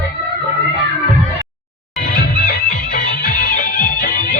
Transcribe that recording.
(no speech)